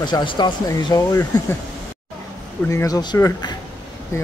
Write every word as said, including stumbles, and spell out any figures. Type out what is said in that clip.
Масаастаарлна ангисоориу унинgasерсуак.